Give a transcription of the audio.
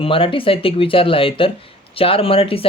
मराठी साहित्यिक विचारला आहे, तर चार मराठी.